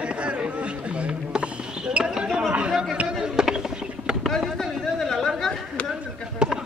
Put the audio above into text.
¿Has visto el video de la larga?